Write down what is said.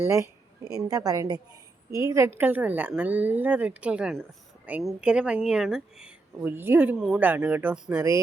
എന്താ പറയണ്ടേ, ഈ റെഡ് കളറല്ല, നല്ല റെഡ് കളറാണ്. ഭയങ്കര ഭംഗിയാണ്. വലിയൊരു മൂടാണ് കേട്ടോ. നിറയെ.